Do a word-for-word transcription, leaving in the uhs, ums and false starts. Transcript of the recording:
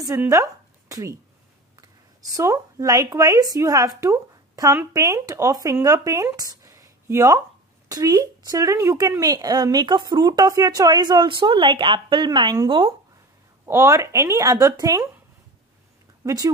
In the tree. So likewise, you have to thumb paint or finger paint your tree. Children, you can ma- uh, make a fruit of your choice also, like apple, mango or any other thing which you